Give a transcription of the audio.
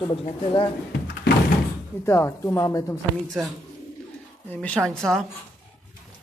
To będzie na tyle. I tak, tu mamy tą samicę mieszańca.